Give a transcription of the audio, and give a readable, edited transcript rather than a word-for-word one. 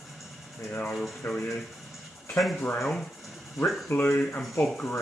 Yeah, I will kill you. Ken Brown, Rick Blue and Bob